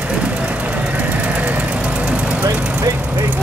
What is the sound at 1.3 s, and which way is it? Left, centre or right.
Vehicle, right.